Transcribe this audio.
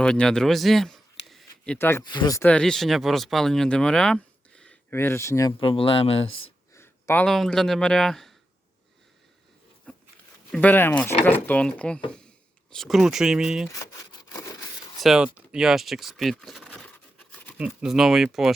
Доброго дня, друзі. І так, просте рішення по розпаленню димаря. Вирішення проблеми з паливом для димаря. Беремо картонку, скручуємо її. Це от ящик з-під з Нової пошти.